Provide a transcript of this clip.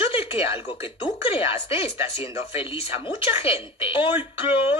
De que algo que tú creaste está haciendo feliz a mucha gente. ¡Ay, claro!